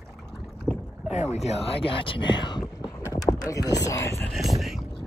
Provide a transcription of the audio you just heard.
There we go, I got you now. Look at the size of this thing.